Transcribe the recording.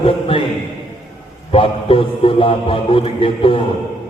नाही, बघतोच तुला, बघून घेतो.